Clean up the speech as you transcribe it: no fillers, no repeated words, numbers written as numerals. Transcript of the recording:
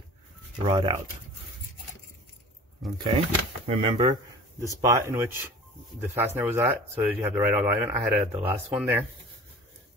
The rod out. Okay, remember the spot in which the fastener was at so that you have the right alignment. I had it at the last one there.